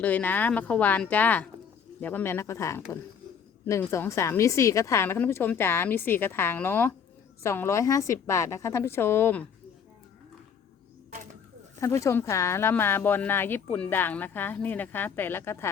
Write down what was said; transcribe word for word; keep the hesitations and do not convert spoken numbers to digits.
เลยนะมะขวานจ้า เดี๋ยวป้าแมวนับกระถางก่อน หนึ่งสองสามมีสี่กระถางนะคะท่านผู้ชมจ๋ามีสี่กระถางเนาะสองร้อยห้าสิบบาทนะคะท่านผู้ชม ท่านผู้ชมคะเรามาบอนนาญี่ปุ่นด่างนะคะ นี่นะคะ แต่ละกระถาง